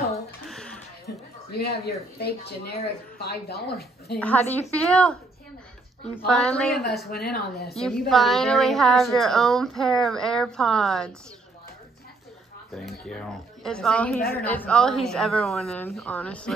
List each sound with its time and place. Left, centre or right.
1.0 s speech: left
4.2 s a woman's voice: centre
6.3 s a woman's voice: centre
7.1 s speech: left
8.1 s a woman's voice: centre
12.7 s a woman's voice: centre